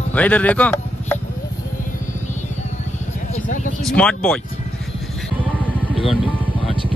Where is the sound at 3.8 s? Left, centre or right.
Centre.